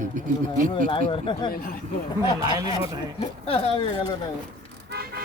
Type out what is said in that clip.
หลายเลย หลายเลยรถไหน เรื่องรถไหน